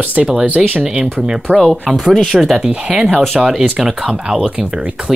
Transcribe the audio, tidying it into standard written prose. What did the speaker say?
Stabilization in Premiere Pro, I'm pretty sure that the handheld shot is gonna come out looking very clean.